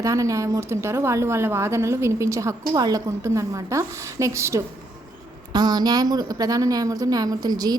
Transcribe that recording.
ప్రధాన న్యాయమూర్తి ఉంటారో వాళ్ళు వాళ్ళ వాదనలు వినిపించే హక్కు వాళ్ళకు ఉంటుందన్నమాట. నెక్స్ట్ ప్రధాన న్యాయమూర్తులు న్యాయమూర్తులు జి.